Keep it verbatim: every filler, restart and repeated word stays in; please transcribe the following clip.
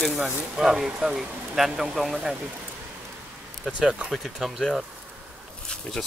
ดึงหน่อยพี่เข้าอีกเข้าอีกดันตรงๆก็ได้พี่ That's how quick it comes out. We just.